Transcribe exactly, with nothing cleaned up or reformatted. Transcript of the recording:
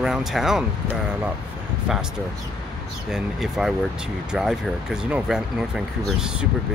Around town uh, a lot faster than if I were to drive here, because you know Van- North Vancouver is super busy.